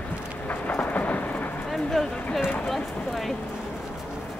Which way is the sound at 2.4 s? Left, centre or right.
Left.